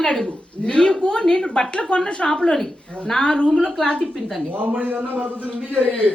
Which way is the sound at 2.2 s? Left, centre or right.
Centre.